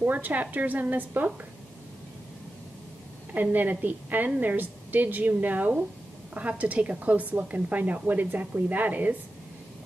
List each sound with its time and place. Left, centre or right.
0.0 s speech: right
3.3 s speech: right